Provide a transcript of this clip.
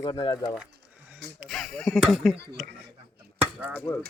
करणार आज जावा.